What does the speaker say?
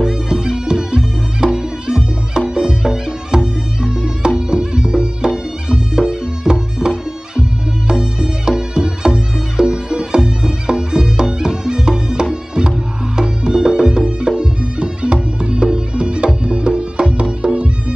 (no speech)